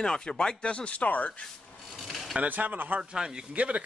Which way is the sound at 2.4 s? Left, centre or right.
Right.